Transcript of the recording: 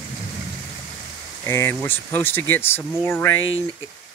And we're supposed to get some more rain.